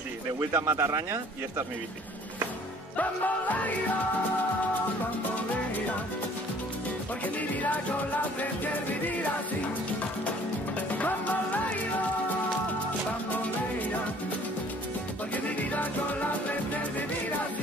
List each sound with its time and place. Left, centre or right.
0.5 s speech: right
3.0 s music: left
11.0 s music: left
15.3 s music: left